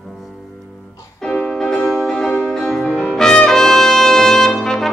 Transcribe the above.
(no speech)